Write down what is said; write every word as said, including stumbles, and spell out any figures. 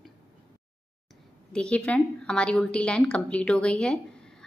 देखिए फ्रेंड, हमारी उल्टी लाइन कंप्लीट हो गई है।